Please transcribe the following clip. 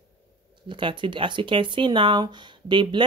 Look at it. As you can see now, the